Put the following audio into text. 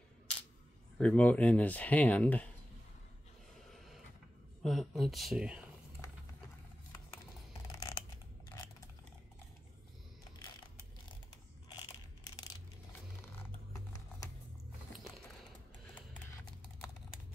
remote in his hand. But let's see.